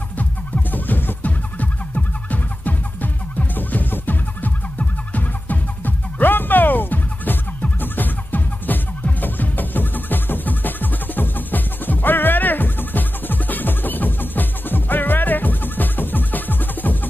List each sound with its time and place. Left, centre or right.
0.2 s music: left